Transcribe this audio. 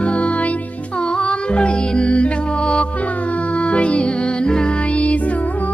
หอมกลิ่นดอกไม้ ในส